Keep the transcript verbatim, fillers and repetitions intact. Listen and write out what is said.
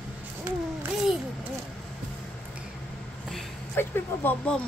Faz bom.